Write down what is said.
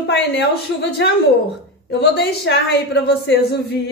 Painel Chuva de Amor. Eu vou deixar aí para vocês o vídeo.